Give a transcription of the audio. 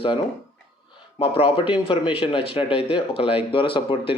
మా property information నచ్చినట్టయితే ఒక లైక్ ద్వారా సపోర్ట్.